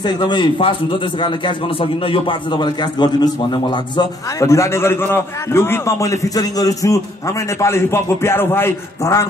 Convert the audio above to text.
एकदमै फास्ट हुन्छ, त्यसै कारणले क्याच गर्न सकिन्न। यो पार्ट चाहिँ तपाईँले क्याच गरिदिनुहोस् भन्ने मलाई लाग्दछ। र ढिला नगरिकन यो गीतमा मैले फिचरिङ गरेको छु हाम्रो नेपाली हिपहपको प्यारो भाइ धरान।